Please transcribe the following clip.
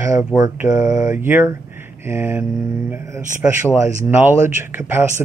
Have worked a year in specialized knowledge capacity.